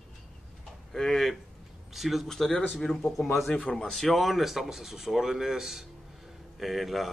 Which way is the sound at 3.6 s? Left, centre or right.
Centre.